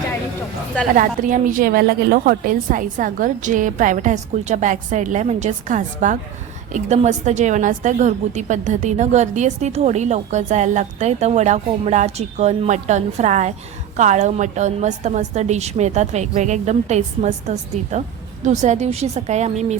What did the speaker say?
रात्री आम्ही जेवायला गेलो हॉटेल साईसागर, जे प्रायव्हेट हायस्कूलच्या बॅक साईडला आहे, म्हणजेच खासबाग. एकदम मस्त जेवण असतं घरगुती पद्धतीनं. गर्दी असती थोडी, लवकर जायला लागतं. इथं वडा कोंबडा, chicken, mutton fry, काळं मटन, मस्त मस्त डिश मिळतात वेगवेगळे. एकदम टेस्ट मस्त असते इथं. दुसऱ्या दिवशी सकाळी आम्ही.